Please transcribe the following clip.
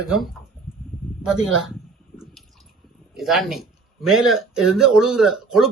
இருக்கும். பாத்தீங்களா? இது தண்ணி மேல இருந்து ஒழுகுற.